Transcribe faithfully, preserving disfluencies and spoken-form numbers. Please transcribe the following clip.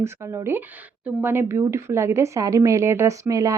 ನೋಡಿ, ತುಂಬಾ ಬ್ಯೂಟಿಫುಲ್ ಆಗಿದೆ. ಸ್ಯಾರಿ ಮೇಲೆ, ಡ್ರೆಸ್ ಮೇಲೆ.